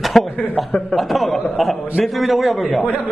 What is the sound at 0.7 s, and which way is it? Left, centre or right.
Speech, left.